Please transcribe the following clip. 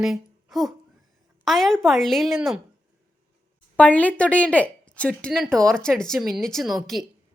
ഹോ. അയാൾ പള്ളിയിൽ നിന്നും പള്ളിത്തൊടിയുടെ ചുറ്റിനും ടോർച്ചടിച്ച് മിന്നിച്ചു നോക്കി.